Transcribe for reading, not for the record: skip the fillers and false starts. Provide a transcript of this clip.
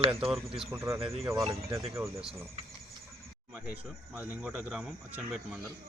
ఎంతవరకు తీసుకుంటారు అనేది ఇక వాళ్ళ విజ్ఞతగా వదిలేస్తున్నాం. మహేష్, మాది లింగోట గ్రామం, అచ్చంపేట మండల్.